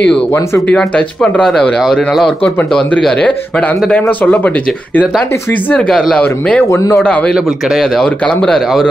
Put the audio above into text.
150 தான் டச் பண்றாரு. அவர் நல்லா ஒர்க் அவுட் பண்ணிட்டு வந்திருக்காரு. பட் அந்த டைம்ல சொல்லப்பட்டுச்சு. இதை தாண்டி ஃபிஸ் இருக்காருல்ல, அவர் மே 1 அவைலபிள் கிடையாது, அவர் கிளம்புறாரு. அவர்.